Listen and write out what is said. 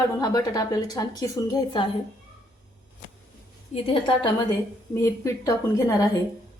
काढून हा बटाटा आपल्याला छान खिसून घ्यायचा आहे. इथे ह्या ताटामध्ये मी हे पीठ टाकून घेणार आहे.